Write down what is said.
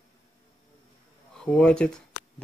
Хватит.